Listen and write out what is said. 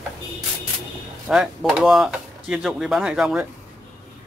Đấy, bộ loa chuyên dụng đi bán hàng rong đấy.